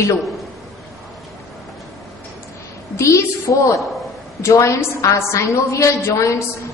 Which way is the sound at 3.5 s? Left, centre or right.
Left.